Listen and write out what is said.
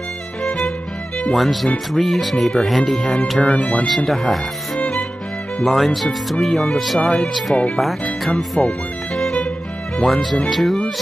Ones and threes, neighbor handy hand turn once and a half. Lines of three on the sides, fall back, come forward. Ones and twos,